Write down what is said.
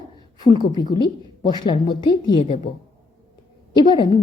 ফুলকপিগুলি মশলার মধ্যে দিয়ে দেব। এবার আমি